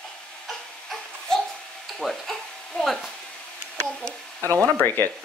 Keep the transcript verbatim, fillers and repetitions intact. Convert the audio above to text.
What? What? I don't want to break it.